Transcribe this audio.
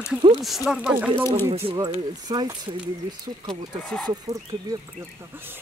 Нормально, она увидела зайца или лису кого-то, sie sofort gemerkt.